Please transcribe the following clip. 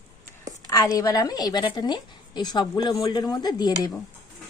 আর এবার আমি এই ব্যাটারটা নিয়ে এই সবগুলো মোল্ডের মধ্যে দিয়ে দেব।